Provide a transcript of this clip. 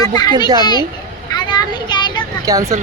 Book केली आम्ही, cancel.